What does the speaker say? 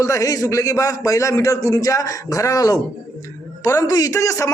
बोलता हेही चुकले की बा पहिला मीटर तुमच्या घराला लावू, परंतु इथं जे समाज.